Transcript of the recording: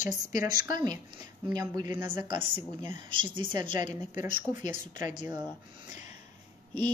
Сейчас с пирожками. У меня были на заказ сегодня 60 жареных пирожков, я с утра делала. И